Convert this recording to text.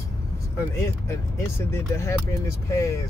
An incident that happened in this past.